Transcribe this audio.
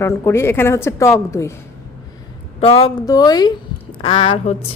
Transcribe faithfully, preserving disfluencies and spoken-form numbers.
করি। এখানে হচ্ছে টক দই, টক দই আর হচ্ছে।